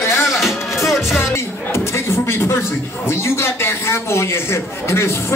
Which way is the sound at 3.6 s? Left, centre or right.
Left.